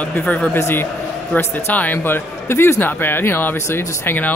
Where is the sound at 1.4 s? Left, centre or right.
Left.